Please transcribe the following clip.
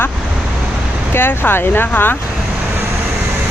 แก้ไขนะคะ